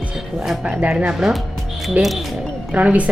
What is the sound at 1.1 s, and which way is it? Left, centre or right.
Speech, centre.